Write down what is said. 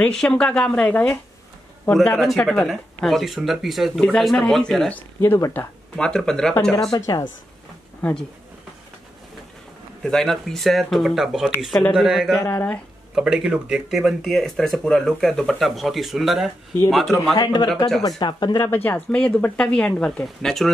रेशम का काम रहेगा ये और दामन कटवर्क है। बहुत ही सुंदर पीस है, डिजाइनर है बहुत प्यारा है। ये दुपट्टा मात्र 1550। 1550। हाँ जी, डिजाइनर पीस है, दुपट्टा बहुत ही सुंदर रहेगा, प्यारा आ रहा है। कपड़े की लुक देखते बनती है, इस तरह से पूरा लुक है। दुपट्टा बहुत ही सुंदर है, मात्र हैंडवर्क का दुपट्टा 1550 में। ये दुपट्टा भी हैंडवर्क है, नेचुरल।